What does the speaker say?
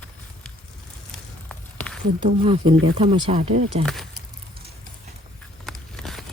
ฝนตกมาขึ้นแบบธรรมชาติเด้อจ้ะ